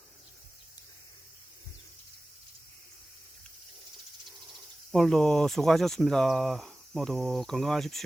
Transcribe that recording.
오늘도 수고하셨습니다. 모두 건강하십시오.